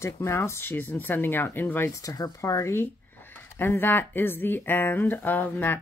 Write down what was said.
Mouse. She's sending out invites to her party. And that is the end of Matt.